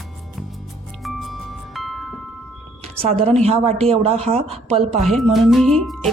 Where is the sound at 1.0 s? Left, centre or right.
Centre.